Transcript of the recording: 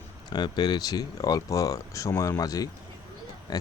পেরেছি অল্প সময়ের মাঝেই।